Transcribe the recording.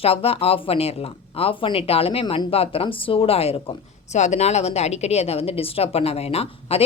ஸ்டவ்வை ஆஃப் பண்ணிடலாம். ஆஃப் பண்ணிட்டாலுமே மண் பாத்திரம் சூடாக இருக்கும். ஸோ அதனால் வந்து அடிக்கடி அதை வந்து டிஸ்டர்ப் பண்ண வேணாம். அதே.